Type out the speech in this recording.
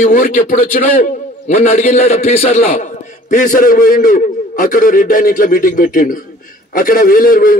ఊరికి ఎప్పుడు వచ్చినావు? మొన్న అడిగినాడ పీసర్లా, పీసర్ పోయిండు, అక్కడ రెడ్డి ఆయన ఇట్లా మీటింగ్ పెట్టిండు, అక్కడ వేలేరు పోయిండు.